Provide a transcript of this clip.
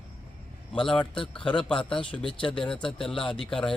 मला वाटतं खरं पाहता शुभेच्छा देण्याचा त्यांना अधिकार आहे.